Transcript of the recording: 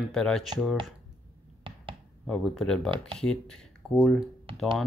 Temperature, oh, we put it back, heat, cool, done.